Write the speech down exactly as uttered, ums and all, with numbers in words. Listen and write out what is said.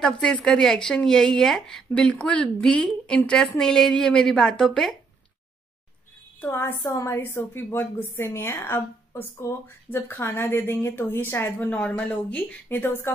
तब से इसका रिएक्शन यही है, बिल्कुल भी इंटरेस्ट नहीं ले रही है मेरी बातों पे। तो आज तो हमारी सोफी बहुत गुस्से में है। अब उसको जब खाना दे देंगे तो ही शायद वो नॉर्मल होगी, नहीं तो उसका।